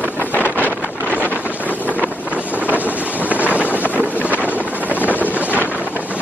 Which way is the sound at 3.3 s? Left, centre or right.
Right.